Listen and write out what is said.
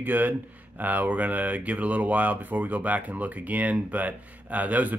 Good. We're gonna give it a little while before we go back and look again, but that was the